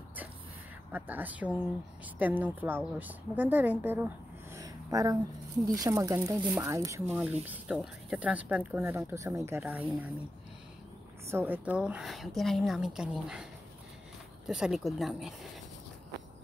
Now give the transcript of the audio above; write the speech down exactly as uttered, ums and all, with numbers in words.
Mataas yung stem ng flowers. Maganda rin, pero parang hindi siya maganda, hindi maayos yung mga leaves. Ito, ito transplant ko na lang to sa may garahe namin. So, ito, yung tinanim namin kanina. Ito sa likod namin.